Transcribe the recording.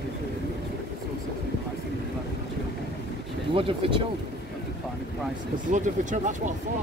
It's also something like the blood of the children. Blood of the children. Of the climate crisis. The blood of the children, that's what I thought.